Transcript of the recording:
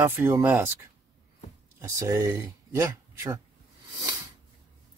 Offer you a mask? I say, yeah, sure.